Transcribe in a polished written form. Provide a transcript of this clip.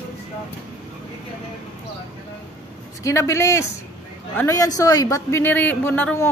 Sige na, bilis. Ano yan, Soy? Ba't binaro mo?